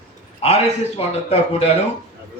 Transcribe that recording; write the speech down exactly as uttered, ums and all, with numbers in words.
RSS వాళ్ళంతా కూడాను.